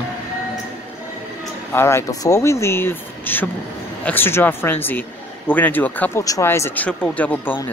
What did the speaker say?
All right, before we leave Extra Draw Frenzy, we're going to do a couple tries at triple double bonus.